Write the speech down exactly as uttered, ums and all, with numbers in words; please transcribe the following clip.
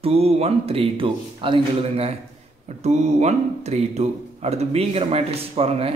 Two one three two. அது இங்கே எழுதுங்க, two one three two. அடுத்து பிங்கிற மேட்ரிக்ஸ் பாருங்கள்.